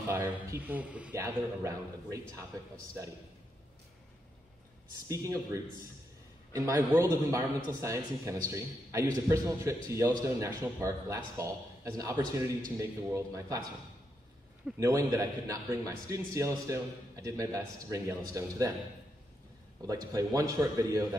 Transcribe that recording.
Fire, people would gather around a great topic of study. Speaking of roots, in my world of environmental science and chemistry, I used a personal trip to Yellowstone National Park last fall as an opportunity to make the world my classroom. Knowing that I could not bring my students to Yellowstone, I did my best to bring Yellowstone to them. I would like to play one short video that